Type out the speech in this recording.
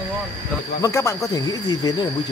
Vâng, các bạn có thể nghĩ gì về đây là môi trường?